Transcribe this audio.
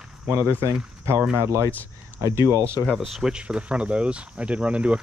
One other thing, PowerMadd lights. I do also have a switch for the front of those. I did run into a